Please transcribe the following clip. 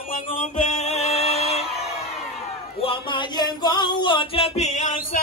Mwang'ombe wa majengo wote pia.